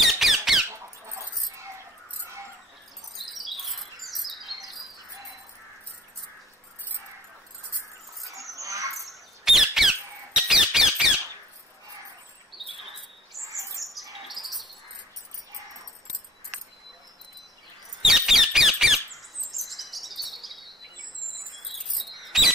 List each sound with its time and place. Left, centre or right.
0.0 s squeak: centre
0.7 s dog: right
3.3 s bird: centre
8.5 s squawk: right
9.4 s squawk: centre
12.5 s a sound: centre
13.4 s bird: right
14.2 s bird: centre
18.0 s squeak: centre
19.5 s chirp: centre